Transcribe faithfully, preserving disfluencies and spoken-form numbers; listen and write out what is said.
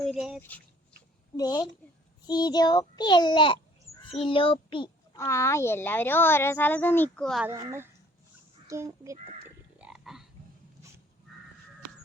ദേ സിലോപ്പി അല്ല, സിലോപ്പി. ആ, എല്ലാവരും ഓരോ സ്ഥലത്ത് നിൽക്കുക, അതുകൊണ്ട് എനിക്ക് കിട്ടത്തില്ല.